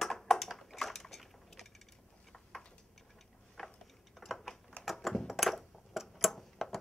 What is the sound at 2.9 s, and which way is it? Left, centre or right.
Chewing, centre.